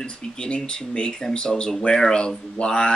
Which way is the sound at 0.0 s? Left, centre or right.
Centre.